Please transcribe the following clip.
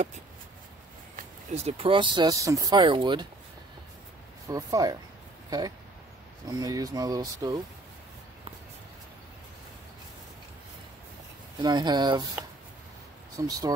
Is to process some firewood for a fire. Okay? So I'm going to use my little stove. And I have some